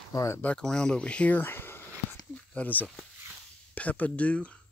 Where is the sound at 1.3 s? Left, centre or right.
Left.